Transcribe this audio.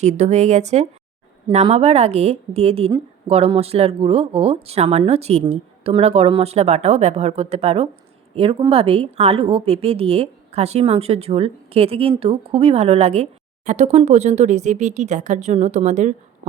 সিদ্ধ হয়ে গেছে। নামাবার আগে দিয়ে দিন গরম মশলার গুঁড়ো ও সামান্য চিনি। তোমরা গরম মশলা বাটাও ব্যবহার করতে পারো। এরকমভাবেই আলু ও পেঁপে দিয়ে খাসির মাংসের ঝোল খেতে কিন্তু খুবই ভালো লাগে। এতক্ষণ পর্যন্ত রেসিপিটি দেখার জন্য তোমাদের।